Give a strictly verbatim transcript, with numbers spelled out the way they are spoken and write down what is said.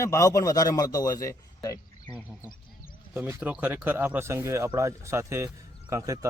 ભાવ પણ વધારે મળતો હોય છે સાહેબ. હમ હમ હમ. તો મિત્રો, ખરેખર આ પ્રસંગે આપણા સાથે કાંકરેજ.